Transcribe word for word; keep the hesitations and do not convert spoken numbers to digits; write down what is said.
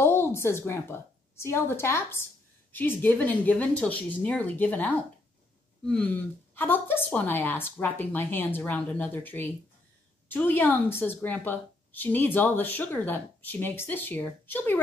Old, says Grandpa. See all the taps? She's given and given till she's nearly given out. Hmm, how about this one, I ask, wrapping my hands around another tree. Too young, says Grandpa. She needs all the sugar that she makes this year. She'll be